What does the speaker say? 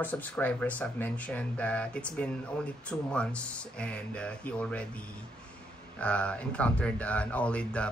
Subscribers have mentioned that it's been only 2 months and he already encountered an OLED.